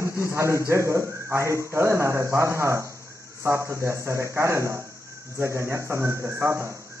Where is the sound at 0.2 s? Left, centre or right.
Right.